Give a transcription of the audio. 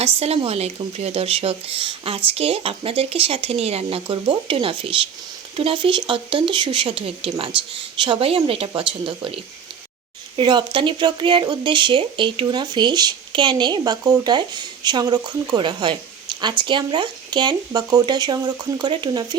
আসসালামু আলাইকুম প্রিয় দর্শক, আজকে আপনাদেরকে সাথে নিয়ে রান্না করব tuna fish. Tuna fish অত্যন্ত সুস্বাদু একটি মাছ, সবাই আমরা এটা পছন্দ করি। রপ্তানি প্রক্রিয়ার উদ্দেশ্যে এই টুনা ফিশ ক্যানে বা কৌটায় সংরক্ষণ করা হয়। আজকে আমরা ক্যান বা কৌটায় সংরক্ষণ করা টুনা ফিশ।